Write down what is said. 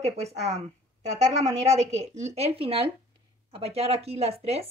Que pues tratar la manera de que el final, apachar aquí las tres.